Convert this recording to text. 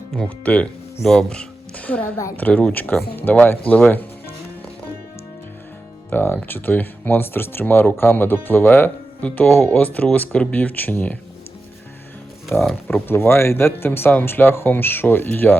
Ух ти, добре. Корабель. Три ручка. Давай, пливи. Так, чи той монстр з трьома руками допливе до того острову скарбів, чи ні? Так, пропливає, йде тим самим шляхом, що і я.